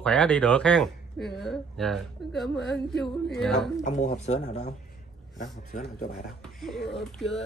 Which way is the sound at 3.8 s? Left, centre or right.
Left.